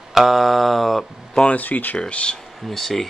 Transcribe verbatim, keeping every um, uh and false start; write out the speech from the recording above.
Uh, bonus features. Let me see.